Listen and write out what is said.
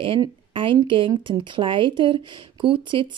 eingeengten Kleider, gut.